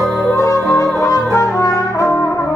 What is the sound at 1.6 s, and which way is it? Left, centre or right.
Brass instrument, left.